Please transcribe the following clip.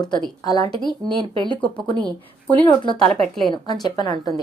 అలాంటిది నేను పెళ్లి కొప్పుకుని పులి నోట్లో తల పెట్టలేను అని చెప్పని అంటుంది.